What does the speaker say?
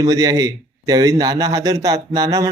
मध्ये आहे. त्यावेळी नाना हादरतात. नाना.